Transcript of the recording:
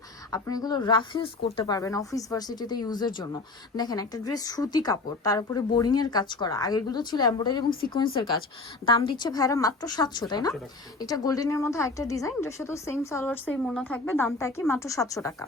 আপনি এগুলো rough use করতে পারবেন অফিস ভার্সিটিতে ইউজের জন্য। দেখেন একটা ড্রেস সুতি কাপড়, তার উপরে বোরিং এর কাজ করা। আগেরগুলো ছিল এমব্রয়ডারি এবং সিকোয়েন্সের কাজ। দাম দিচ্ছে ভাইরা মাত্র 700, তাই না? এটা গোল্ডেনের মধ্যে একটা ডিজাইন, এটার সাথেও সেম সালোয়ার সেম ওড়না থাকবে। দামটা কি মাত্র 700 টাকা।